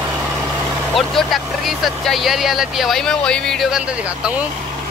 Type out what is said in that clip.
और जो ट्रैक्टर की सच्चाई है, रियलिटी है भाई, मैं वही वीडियो के अंदर दिखाता हूँ।